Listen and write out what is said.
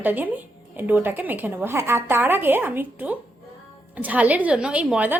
দিয়ে আমি ডোটাকে মেখে নেবো। হ্যাঁ, আর তার আগে আমি একটু ঝালের জন্য এই ময়দা।